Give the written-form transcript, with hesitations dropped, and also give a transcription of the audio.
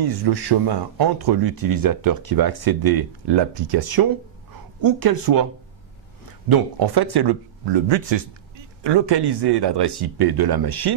Le chemin entre l'utilisateur qui va accéder à l'application, où qu'elle soit. Donc, en fait, le but, c'est localiser l'adresse IP de la machine.